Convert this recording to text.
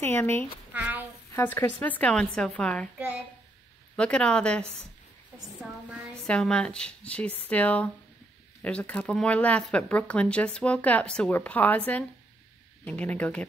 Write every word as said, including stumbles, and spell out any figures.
Sammy. Hi. How's Christmas going so far? Good. Look at all this. There's so much. So much. She's still, there's a couple more left, but Brooklyn just woke up, so we're pausing. I'm gonna go get